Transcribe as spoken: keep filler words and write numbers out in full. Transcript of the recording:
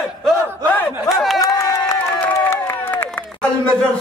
المجال.